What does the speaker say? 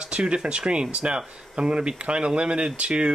Two different screens. Now, I'm going to be kind of limited to